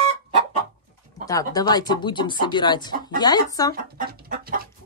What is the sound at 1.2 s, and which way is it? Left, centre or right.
Speech, centre.